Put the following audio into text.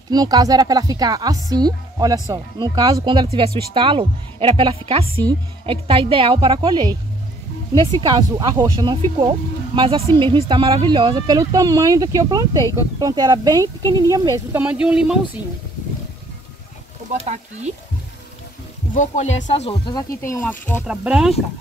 No caso, era pra ela ficar assim, olha só. No caso, quando ela tivesse o estalo, era pra ela ficar assim, é que tá ideal para colher. Nesse caso, a roxa não ficou, mas assim mesmo está maravilhosa pelo tamanho do que eu plantei. Que eu plantei ela bem pequenininha mesmo, o tamanho de um limãozinho. Vou botar aqui. Vou colher essas outras. Aqui tem uma outra branca.